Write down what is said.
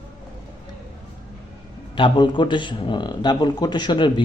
Double কোটেশনের।